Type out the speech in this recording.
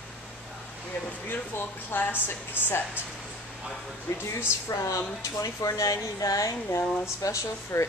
We have a beautiful classic set. Reduced from $24.99, now on special for